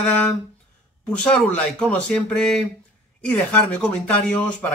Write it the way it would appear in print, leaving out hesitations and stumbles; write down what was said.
Pulsar un like como siempre y dejarme comentarios para